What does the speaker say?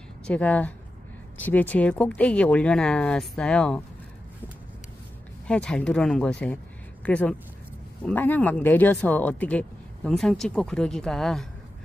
제가 집에 제일 꼭대기에 올려놨어요. 해 잘 들어오는 곳에. 그래서 마냥 막 내려서 어떻게 영상 찍고 그러기가.